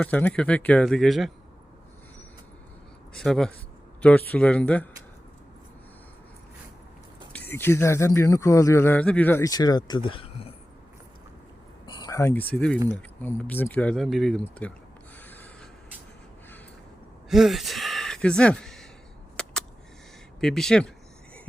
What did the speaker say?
Tane köpek geldi gece. Sabah 4 sularında. Kedilerden birini kovalıyorlardı. Biri içeri atladı. Hangisiydi bilmiyorum. Ama bizimkilerden biriydi muhtemelen. Evet. Kızım. Bebişim.